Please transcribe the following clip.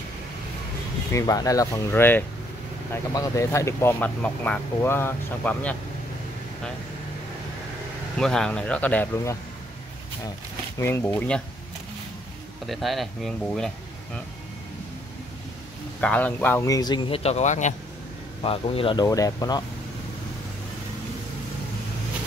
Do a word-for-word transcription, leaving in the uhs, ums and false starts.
Nguyên bản đây là phần rề. Đây, các bác có thể thấy được bò mạch mộc mạc của sản phẩm nha. Đấy. Mối hàng này rất là đẹp luôn nha. Đây, nguyên bụi nha. Có thể thấy này, nguyên bụi này. Đó. Cả lần bao nguyên zin hết cho các bác nha. Và cũng như là độ đẹp của nó.